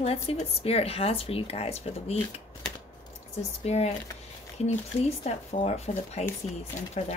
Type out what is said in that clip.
Let's see what Spirit has for you guys for the week. So Spirit, can you please step forward for the Pisces and for their